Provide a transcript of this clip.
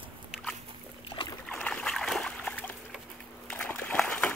(no speech)